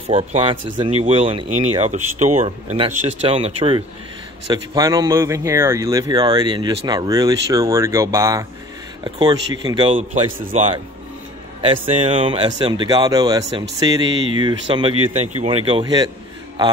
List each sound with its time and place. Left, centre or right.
0.1 s speech: centre
12.0 s speech: centre